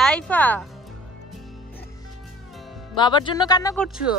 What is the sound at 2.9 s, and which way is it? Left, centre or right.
Speech, centre.